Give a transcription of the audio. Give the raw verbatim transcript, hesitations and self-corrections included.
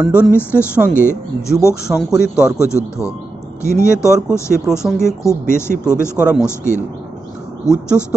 মণ্ডন মিশ্রের সঙ্গে যুবক শঙ্করীর তর্কযুদ্ধ। কী নিয়ে তর্ক সে প্রসঙ্গে খুব বেশি প্রবেশ করা মুশকিল। উচ্চস্তর।